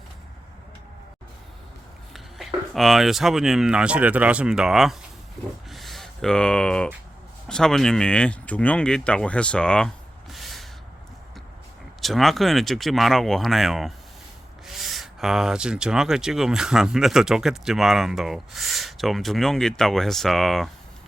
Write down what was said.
아, 이 사부님 난실에 들어왔습니다. 사부님이 중요한 게 있다고 해서 정확하게는 찍지 말라고 하네요. 아, 지금 정확하게 찍으면 안 돼도 좋겠지만도 좀 중요한 게 있다고 해서.